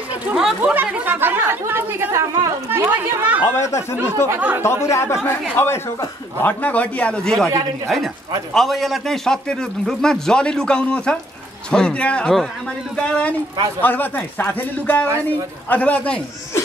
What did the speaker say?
अब यता सुन्नुहोस् त, तपाईँहरू आपसमा अब यसो घटना घटिहाल्यो जे घटे पनि होइन। अब यसलाई चाहिँ सत्य रूपमा जसले लुकाउनु छ, छोरीतिर आमाले लुकायो भने अथवा चाहिँ साथीले लुकायो भने अथवा चाहिँ।